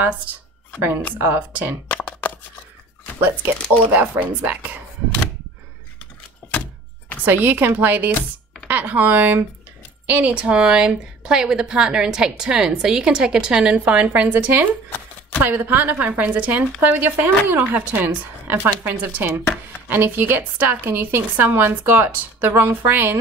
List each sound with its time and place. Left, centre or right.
1.1 s a woman's voice: right
1.9 s shuffling cards: left
3.2 s a woman's voice: right
3.5 s speech: centre
3.9 s a woman's voice: right
6.4 s door: left
7.2 s a woman's voice: right
10.3 s a woman's voice: centre